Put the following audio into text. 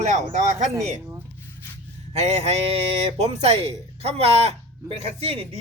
แล้ว แต่ว่าคันนี้ ให้ผมใส่คำว่าเป็นคันซี่นี่ดี